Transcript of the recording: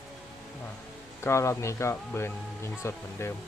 ก็รอบนี้ก็ burn ยิงสดเหมือนเดิม